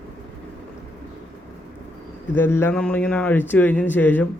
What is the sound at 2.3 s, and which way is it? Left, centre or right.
A man's voice, centre.